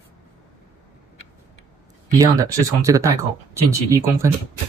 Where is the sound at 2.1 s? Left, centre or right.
Centre.